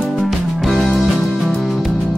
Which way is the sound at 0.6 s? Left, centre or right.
Centre.